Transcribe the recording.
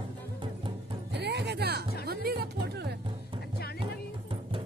रे गधा, मम्मी का फोटो है। जाने लगी।